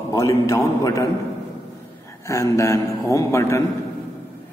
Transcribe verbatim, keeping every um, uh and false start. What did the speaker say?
Volume down button and then home button.